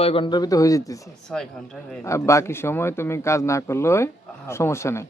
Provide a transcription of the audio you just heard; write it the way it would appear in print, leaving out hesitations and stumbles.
6 ঘন্টার ভিতরে হয়ে যেতেছে। 6 ঘন্টা হয়ে আর বাকি সময় তুমি কাজ না করলেও সমস্যা নেই।